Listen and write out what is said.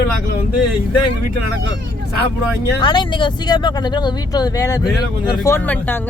விழாக்கள் வந்து இதுதான் எங்க வீட்டுல நடக்கும், சாப்பிடுவாங்க. ஆனா இன்னைக்கு சீக்கிரமா கிளம்பி உங்க வீட்டுல ஒரு வேலை வேலை கொஞ்சம் ஃபோன் பண்ணிட்டாங்க.